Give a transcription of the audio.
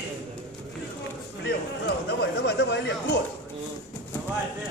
Влево, вправо, давай, давай, давай, Олег, брось.